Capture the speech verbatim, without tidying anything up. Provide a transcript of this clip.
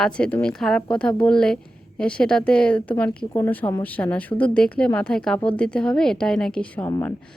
আছে, তুমি খারাপ কথা বললে সেটাতে তোমার কি কোনো সমস্যা না, শুধু দেখলে মাথায় কাপড় দিতে হবে, এটাই নাকি সম্মান।